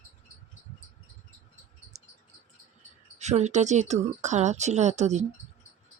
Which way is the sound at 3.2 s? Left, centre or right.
Right.